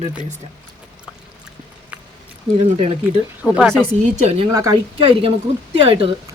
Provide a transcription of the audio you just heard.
ടേസ്റ്റാണ്. ഇതങ്ങോട്ട് ഇളക്കിയിട്ട് ഒരു സൈസ് ഈച്ച ഞങ്ങൾ ആ കഴിക്കാതിരിക്കുമ്പോൾ കൃത്യമായിട്ടത്.